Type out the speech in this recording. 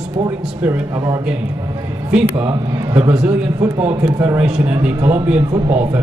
Sporting spirit of our game. FIFA, the Brazilian Football Confederation, and the Colombian Football Federation.